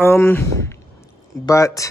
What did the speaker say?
But